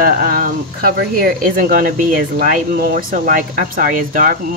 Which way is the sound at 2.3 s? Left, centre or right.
Right.